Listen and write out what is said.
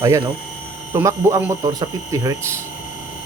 Ayan oh. Tumakbo ang motor sa 50 Hz.